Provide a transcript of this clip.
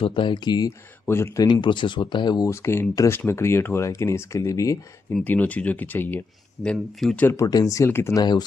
होता है कि वो जो ट्रेनिंग प्रोसेस होता है वो उसके इंटरेस्ट में क्रिएट हो रहा है कि नहीं, इसके लिए भी इन तीनों चीज़ों की चाहिए। Then future potential कितना है।